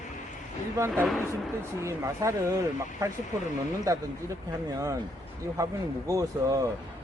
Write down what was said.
일반 다육이 심듯이 마사를 막 80% 넣는다든지 이렇게 하면 이 화분이 무거워서.